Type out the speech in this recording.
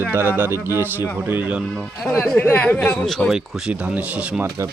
দাঁড়ে দাঁড়িয়ে গিয়েছি ভোটের জন্য। দেখেন সবাই খুশি ধানের শীষ মার্কা।